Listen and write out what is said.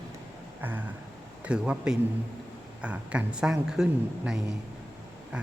ถือว่าเป็นการสร้างขึ้นใน